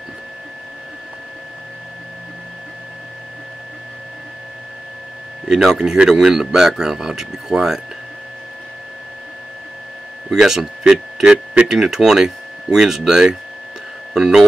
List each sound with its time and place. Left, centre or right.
5.5 s speech: centre
10.3 s speech: centre